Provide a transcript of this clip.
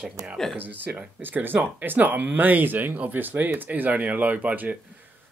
Checking it out because it's, you know, it's good. It's not amazing, obviously. It is only a low budget.